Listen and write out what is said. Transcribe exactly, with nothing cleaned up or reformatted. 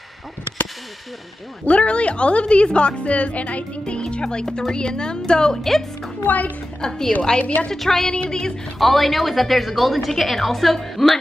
Oh, I can't even see what I'm doing. Literally all of these boxes, and I think they each have like three in them. So it's quite a few. I have yet to try any of these. All I know is that there's a golden ticket and also money.